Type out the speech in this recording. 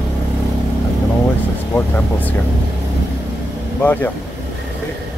I can always explore temples here. But yeah, see?